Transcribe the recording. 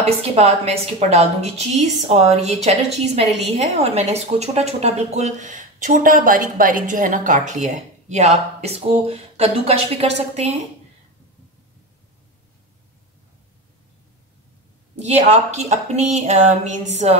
अब इसके बाद मैं इसके ऊपर डाल दूंगी चीज़, और ये चेडर चीज़ मैंने ली है और मैंने इसको छोटा छोटा बिल्कुल छोटा बारीक बारीक जो है ना काट लिया है। या आप इसको कद्दूकश भी कर सकते हैं, ये आपकी अपनी मीन्स।